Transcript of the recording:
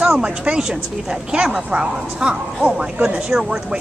So much patience. We've had camera problems, huh? Oh my goodness, you're worth waiting.